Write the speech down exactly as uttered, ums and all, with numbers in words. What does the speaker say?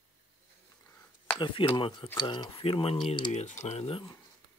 А фирма какая? Фирма неизвестная, да?